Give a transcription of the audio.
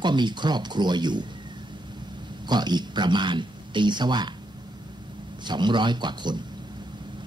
ก็มีครอบครัวอยู่ ก็อีกประมาณตีซะว่า200กว่าคน